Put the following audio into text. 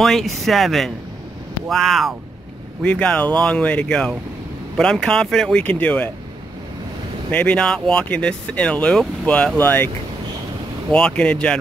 0.7. Wow. We've got a long way to go. But I'm confident we can do it. Maybe not walking this in a loop, but like walking in general.